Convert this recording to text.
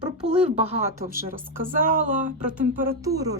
Про полив багато вже розказала, про температуру.